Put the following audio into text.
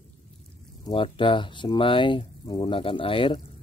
Wadah semai menggunakan air.